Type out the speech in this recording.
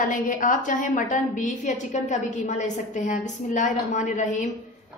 डालेंगे। आप चाहे मटन, बीफ या चिकन का भी कीमा ले सकते हैं। बिस्मिल्लाहिर्रहमानिर्रहीम।